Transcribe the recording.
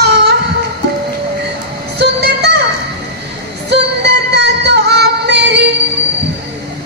सुंदरता, सुंदरता तो आप मेरी।